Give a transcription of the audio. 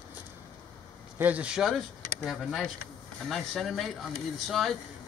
Here's the shutters. They have a nice center mate on either side.